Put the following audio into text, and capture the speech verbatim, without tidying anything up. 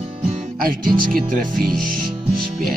A vždycky trefíš zpět.